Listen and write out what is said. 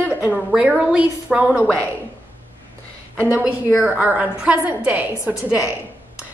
And rarely thrown away. And then we hear are on present day, so today.